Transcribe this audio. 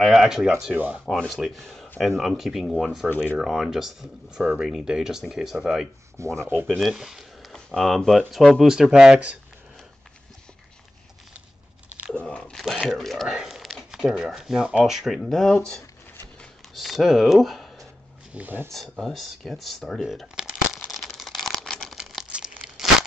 I actually got two, honestly, and I'm keeping one for later on, just for a rainy day, just in case if I want to open it. But 12 booster packs. Here we are. There we are. Now all straightened out. So let us get started.